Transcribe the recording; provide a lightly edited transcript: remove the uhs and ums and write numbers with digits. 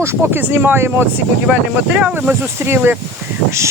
Поки знімаємо ці будівельні матеріали, ми зустріли.